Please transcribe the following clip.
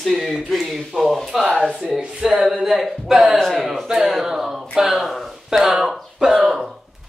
2, 3, 4, 5, 6, 7, 8. Bow, bow, bow, bow, bow.